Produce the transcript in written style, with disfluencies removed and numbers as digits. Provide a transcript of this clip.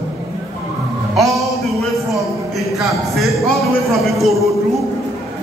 All the way from Ikate, all the way from Ikorodu.